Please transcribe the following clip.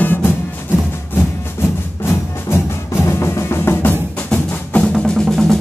(no speech)